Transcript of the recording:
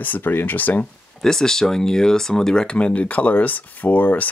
This is pretty interesting. This is showing you some of the recommended colors for